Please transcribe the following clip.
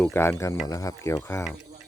ดูการกันหมดแล้วครับ เกี่ยวข้าว